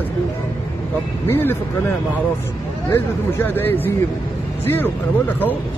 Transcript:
مسبوقة. طب مين اللي في القناة؟ ما أعرفش. نسبه المشاهدة إيه؟ zero zero. أنا بقول لك اهو.